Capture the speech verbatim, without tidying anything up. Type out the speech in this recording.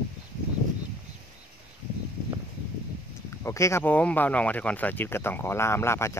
โอเคครับผมบ่าวน้องวัฒกรสายจิตก็ต้องขอลาอำลาพระ